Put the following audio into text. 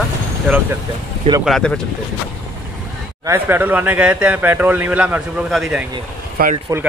चलो अब चलते हैं, फ्यूल अप कराते हैं फिर चलते हैं। गाइस पेट्रोल भरने गए थे, हमें पेट्रोल नहीं मिला, हम हर्षु के साथ ही जाएंगे। फुल।